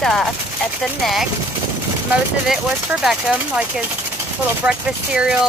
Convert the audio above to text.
Stuff at the neck. Most of it was for Beckham, like his little breakfast cereal.